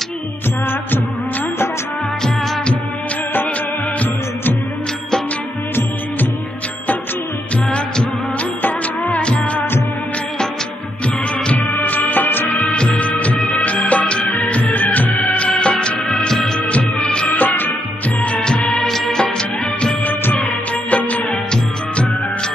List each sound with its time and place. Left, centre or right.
8.6 s music: left
9.2 s music: left
11.5 s music: left
12.6 s music: centre
16.6 s music: left
17.4 s music: left
18.2 s music: left
18.8 s music: centre
20.1 s music of bollywood: left